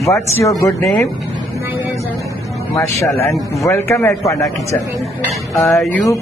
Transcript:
What's your good name? Mashallah, and welcome at Panda Kitchen. You.